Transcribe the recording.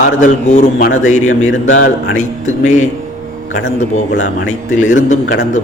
ஆறுதல் கூறும் மனதைரியம் இருந்தால் அனைத்துமே கடந்து போகலாம், அனைத்தில் இருந்தும் கடந்து.